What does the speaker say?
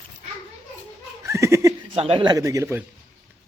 सांगायला लागत नाही, गेलं पळत.